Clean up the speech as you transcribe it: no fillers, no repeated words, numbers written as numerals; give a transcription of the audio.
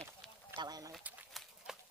Kawan mangga.